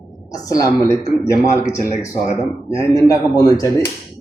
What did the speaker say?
അസ്സലാമു അലൈക്കും, ജമാൽ കിച്ചണിലേക്ക് സ്വാഗതം. ഞാൻ ഇന്ന് ഉണ്ടാക്കാൻ പോകുന്നത് വെച്ചാൽ